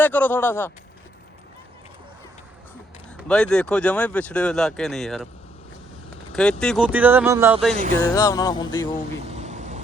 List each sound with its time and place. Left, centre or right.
0.0 s music: centre
3.2 s speech: centre
6.3 s speech: centre
7.7 s speech: right
8.0 s music: centre
9.2 s vehicle: right